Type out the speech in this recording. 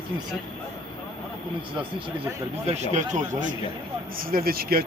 Kimse bunun cezasını çekecekler. Bizler şikayetçi olacağız. Sizler de şikayetçi.